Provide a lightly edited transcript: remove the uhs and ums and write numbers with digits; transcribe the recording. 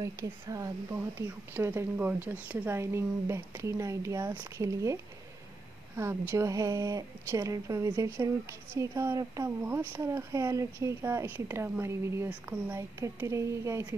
के साथ बहुत ही खूबसूरत and gorgeous designing, बेहतरीन आइडियाज़ के लिए आप जो है चैनल पर विज़िट ज़रूर कीजिएगा और अपना बहुत सारा ख्याल रखिएगा। इसी तरह हमारी वीडियोस को लाइक करते रहिएगा। इसी।